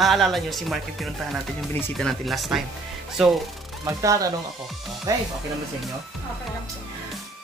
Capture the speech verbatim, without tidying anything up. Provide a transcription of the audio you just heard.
Naalala nyo, si Mark yung pinuntahan natin, yung binisita natin last time. So, magtatanong ako. Okay, okay naman sa inyo? Okay lang po.